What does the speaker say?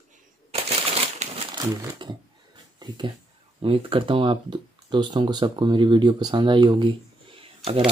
ये देखें, ठीक है। उम्मीद करता हूँ आप दोस्तों को सबको मेरी वीडियो पसंद आई होगी। अगर।